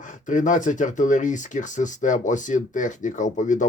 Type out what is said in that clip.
13 артилерійських систем, OSINT Техніка повідомляє.